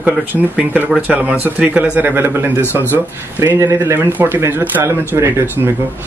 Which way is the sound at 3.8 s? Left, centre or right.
Right.